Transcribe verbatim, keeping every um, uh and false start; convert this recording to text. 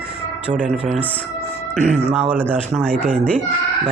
చూడండి ఫ్రెండ్స్, మా వాళ్ళ దర్శనం అయిపోయింది.